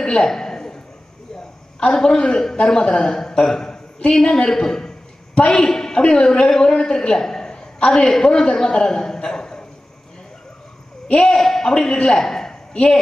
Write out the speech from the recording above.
இருக்குல்ல, அது பொருள் தருமா தராதா? தீனா நெருப்பு. பை அப்படின்னு ஒரு எழுத்து இருக்குல்ல, அது பொருள் தருமா தராதா? ஏ அப்படின்னு இருக்குல்ல, ஏ.